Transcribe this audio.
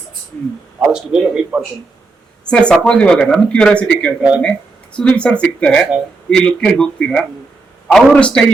ಆದಷ್ಟು ಬೇಗ ಮೀಟ್ ಮಾಡ್ತೀನಿ. ಸರ್, ಸಪೋಸ್ ಇವಾಗ ನನ್ ಕ್ಯೂರಿಯಾಸಿಟಿ ಕೇಳ್ತಾ ಇದ್ದೀನಿ, ಸುದೀಪ್ ಸರ್ ಸಿಗ್ತಾರೆ, ಈ ಲುಕ್ ಅಲ್ಲಿ ಹೋಗ್ತೀರಾ, ಅವ್ರ ಸ್ಟೈಲ್.